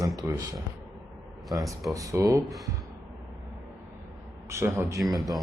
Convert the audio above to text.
Prezentuje się w ten sposób. Przechodzimy do